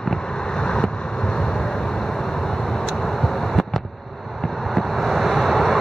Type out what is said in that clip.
(no speech)